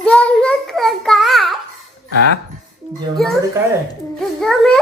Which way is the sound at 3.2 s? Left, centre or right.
Centre.